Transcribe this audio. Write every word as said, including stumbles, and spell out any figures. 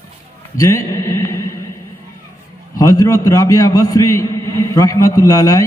যে হজরত রাবিয়া বসরি রহমাতুল্লাহ।